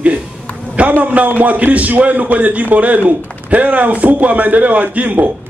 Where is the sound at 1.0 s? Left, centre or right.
Right.